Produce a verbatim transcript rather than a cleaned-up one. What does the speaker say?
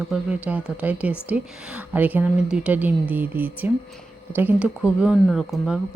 করবে, এটা এতটাই টেস্টি। আর এখানে আমি দুইটা ডিম দিয়ে দিয়েছি। এটা কিন্তু খুবই অন্যরকমভাবে।